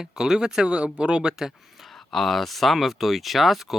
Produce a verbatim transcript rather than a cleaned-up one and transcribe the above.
Коли ви це робите? А саме в той час, коли